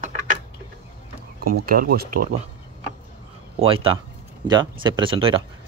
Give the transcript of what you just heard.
Como que algo estorba. Oh, ahí está. Ya se presentó, mira.